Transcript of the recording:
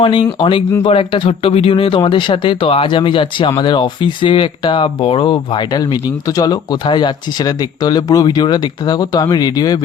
Morning, অনেকদিন পর একটা ছোট্ট ভিডিও নিয়ে তোমাদের সাথে। তো আজ আমি যাচ্ছি আমাদের অফিসের একটা বড় ভাইটাল মিটিং। তো চলো কোথায় যাচ্ছি সেটা দেখতে হলে পুরো ভিডিওটা দেখতে থাকো। তো আমি রেডি হয়ে